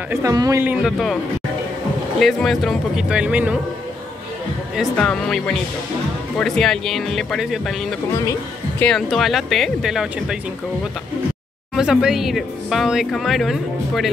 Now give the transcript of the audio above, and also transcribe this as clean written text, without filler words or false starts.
Está muy lindo todo. Les muestro un poquito del menú. Está muy bonito. Por si a alguien le pareció tan lindo como a mí, quedan toda la T de la 85 Bogotá. Vamos a pedir bao de camarón por el